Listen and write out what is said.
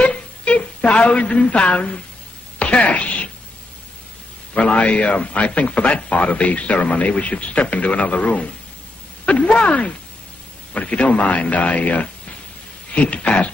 £50,000. Cash. Well, I think for that part of the ceremony, we should step into another room. But why? Well, if you don't mind, I hate to pass.